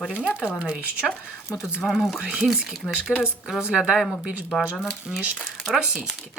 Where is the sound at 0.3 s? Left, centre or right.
Centre.